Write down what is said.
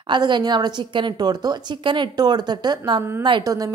അത് കഴിഞ്ഞ് നമ്മുടെ ചിക്കൻ ഇട്ട് കൊടുത്തു. ചിക്കൻ ഇട്ട് കൊടുത്തിട്ട് നന്നായിട്ടൊന്ന്